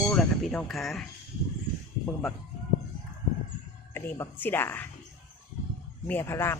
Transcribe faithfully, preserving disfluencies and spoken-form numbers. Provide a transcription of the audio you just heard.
ล่ะค่ะพี่น้องคะ เบิ่งบัก อันนี้บักซิดา เมียพระราม